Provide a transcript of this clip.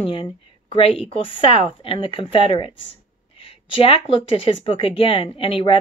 Gray equals South and the Confederates. Jack looked at his book again, and he read.